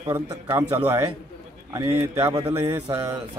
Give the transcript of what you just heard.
पर्यंत काम चालू आहे आणि त्याबद्दल हे.